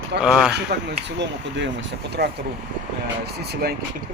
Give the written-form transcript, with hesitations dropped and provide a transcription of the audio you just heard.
Так, якщо так ми в цілому подивимося, по трактору всі ціленькі.